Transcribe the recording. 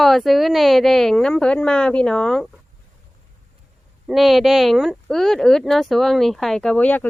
ซื้อแหน่แดงนำเพิ่นมาพี่น้อง แหน่แดงมันอืดๆ เนาะ ช่วงนี้ไผก็บ่อยาก